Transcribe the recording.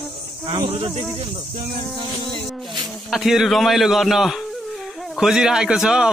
हाम्रो त देखिदियो नि त। साथीहरू रमाइलो गर्न खोजिरहेको छ।